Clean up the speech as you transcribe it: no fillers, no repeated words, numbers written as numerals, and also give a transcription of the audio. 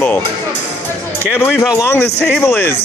Can't believe how long this table is.